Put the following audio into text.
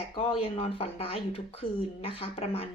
ก็ยังนอนฝันร้ายอยู่ทุกคืนนะคะ ประมาณ